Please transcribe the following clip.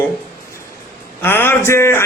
RJ.